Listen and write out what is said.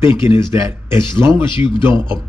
Thinking is that as long as you don't